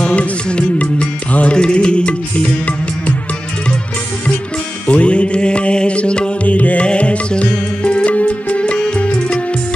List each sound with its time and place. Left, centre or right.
0.0 s music: left
4.8 s music: left
6.4 s music: left